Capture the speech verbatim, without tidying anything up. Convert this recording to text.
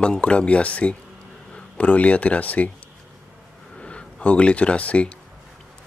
बांकुरा बयासी, पुरुलिया तिरासी, हुगली चौरासी।